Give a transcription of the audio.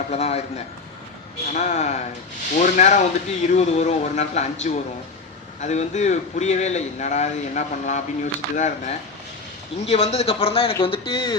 தான் இருந்தேன். ஆனால் ஒரு நேரம் வந்துட்டு 20 வரும், ஒரு நேரத்தில் 5 வரும். அது வந்து புரியவே இல்லை, என்னடா இது, என்ன பண்ணலாம் அப்படின்னு யோசிச்சுட்டு தான் இருந்தேன். இங்கே வந்ததுக்கப்புறம் தான் எனக்கு வந்துட்டு.